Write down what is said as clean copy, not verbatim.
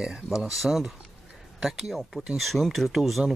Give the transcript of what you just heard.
Balançando. Tá aqui, ó, o potenciômetro. Eu estou usando o